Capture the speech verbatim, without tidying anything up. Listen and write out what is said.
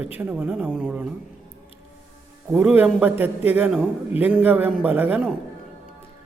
ವಚನವನ್ನು ನಾವು ನೋಡೋಣ. ಗುರುವೆಂಬ ತೆತ್ತಿಗನು ಲಿಂಗವೆಂಬಲಗನು.